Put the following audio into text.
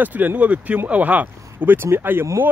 Student ne wɔbɛpie mu ɛwɔ ha a, wobɛtumi ayɛ more.